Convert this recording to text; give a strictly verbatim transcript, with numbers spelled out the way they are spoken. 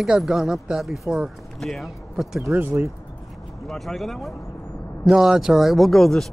Think I've gone up that before. Yeah. With the Grizzly. You wanna try to go that way? No, that's all right. We'll go this